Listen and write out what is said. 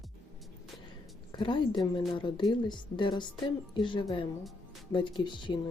Край, де ми народились, де ростем і живемо, батьківщиною.